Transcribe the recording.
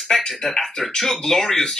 Expect that after two glorious